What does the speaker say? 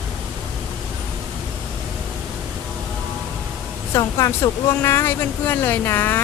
ส่งความสุขล่วงหน้าให้เพื่อนๆเลยนะ